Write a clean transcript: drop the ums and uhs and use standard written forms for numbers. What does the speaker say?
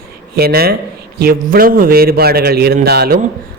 என எவ்வளவு வேறுபாடுகள் இருந்தாலும்.